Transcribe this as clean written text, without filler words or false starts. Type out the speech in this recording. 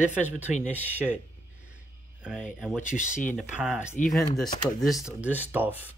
Difference between this shit, right, and what you see in the past, even this stuff.